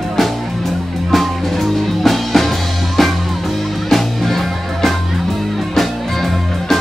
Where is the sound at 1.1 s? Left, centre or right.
Centre.